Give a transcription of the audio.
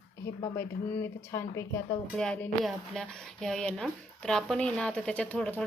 हे मैत्रिणींनी इथं छानपैकी आता उकळी आलेली आहे आपल्या याला. तर आपण आहे ना आता त्याच्यात थोडं थोडं.